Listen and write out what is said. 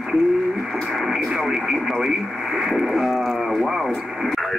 Italy, Italy. Wow.